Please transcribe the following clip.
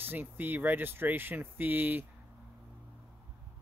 Fee, registration fee.